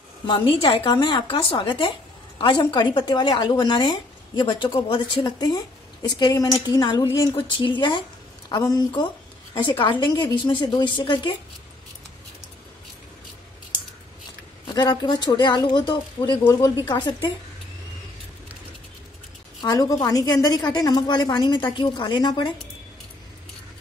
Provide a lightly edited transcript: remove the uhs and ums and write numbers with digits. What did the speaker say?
Mummy जायका में आपका स्वागत है। आज हम कड़ी पत्ते वाले आलू बना रहे हैं। ये बच्चों को बहुत अच्छे लगते हैं। इसके लिए मैंने 3 आलू लिए, इनको छील लिया है। अब हम इनको ऐसे काट लेंगे बीच में से 2 हिस्से करके। अगर आपके पास छोटे आलू हो तो पूरे गोल गोल भी काट सकते हैं। आलू को पानी के अंदर ही काटें, नमक वाले पानी में, ताकि वो काले ना पड़े।